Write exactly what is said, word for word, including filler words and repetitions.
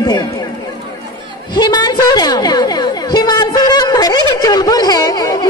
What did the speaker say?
हिमांशु राम, हिमांशु राम बड़े ही चुलबुल है।